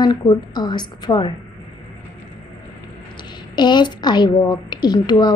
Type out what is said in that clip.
Could ask for. As I walked into